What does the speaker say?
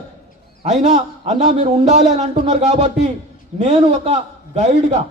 అయినా అన్నా మీరు ఉండాలి అని అంటున్నారు కాబట్టి నేను ఒక గైడ్గా.